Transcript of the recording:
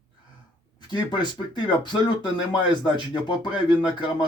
В тій перспективі абсолютно немає значення, попре він на.